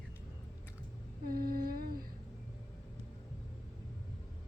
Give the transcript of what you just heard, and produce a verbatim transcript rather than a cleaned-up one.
อืม